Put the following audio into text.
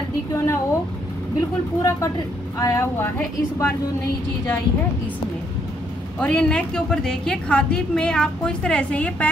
क्यों ना हो, बिल्कुल पूरा कट आया हुआ है इस बार जो नई चीज आई है इसमें। और ये नेक के ऊपर देखिए, खादी में आपको इस तरह से ये।